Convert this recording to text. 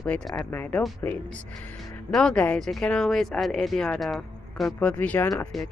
With and my dumplings. Now guys, you can always add any other provision of your